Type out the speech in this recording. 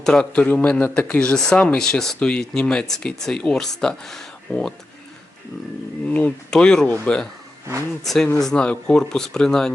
Тракторі у мене такий же самий ще стоїть, німецький, цей Орста. От. Ну, той робить. Ну, цей не знаю, корпус принаймні.